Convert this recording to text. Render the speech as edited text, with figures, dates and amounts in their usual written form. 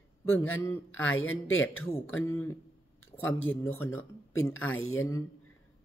เบิ่งอันอายอันแดดถูกอันความเย็นเนาะค่ะเนาะ เป็นอายอัน